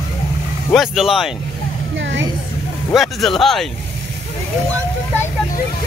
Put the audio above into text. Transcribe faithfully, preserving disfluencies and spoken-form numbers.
Where's the line? Nice. Where's the line? You want to take a picture?